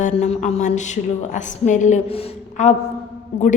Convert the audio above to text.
ఆ మనుషులు, ఆ స్మెల్, ఆ గుడి.